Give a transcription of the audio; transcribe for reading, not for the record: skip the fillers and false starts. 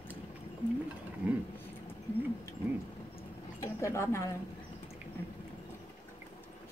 Turn off now.